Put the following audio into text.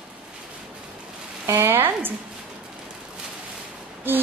And E.